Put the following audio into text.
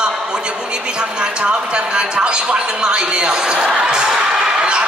โอ้เดี๋ยวพรุ่งนี้พี่ทำงานเช้าพี่ทำงานเช้าอีกวันหนึ่งมาอีกแล้ว เวลา